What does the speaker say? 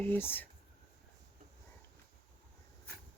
Віз.